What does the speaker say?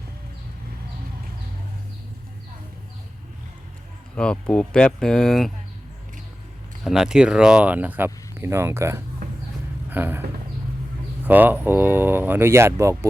รอปู่แป๊บหนึ่ง ขณะที่รอนะครับ พี่น้องก็ ขออนุญาตบอกบุญ